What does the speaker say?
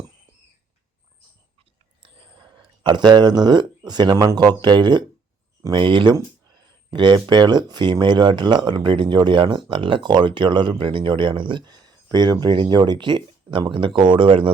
അടുത്തതായി വരുന്നത് cinnamon cocktail മെയിലും ഗ്രേ പേള് ഫീമെയിലുമായിട്ടുള്ള ഒരു ബ്രീഡിംഗ് ജോഡിയാണ്. നല്ല ക്വാളിറ്റിയുള്ള ഒരു ബ്രീഡിംഗ് ജോഡിയാണിത്. അപ്പോൾ ഈ ഒരു ബ്രീഡിംഗ് ജോഡിക്ക് നമുക്കിന്ന് കോഡ് വരുന്നത്.